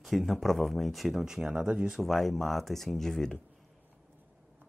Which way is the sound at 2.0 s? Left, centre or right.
Centre.